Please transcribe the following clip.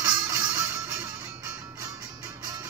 (no speech)